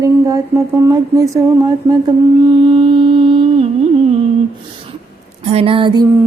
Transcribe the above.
లింగాత్మకం అగ్నిసోమాత్మకం అనాదిం.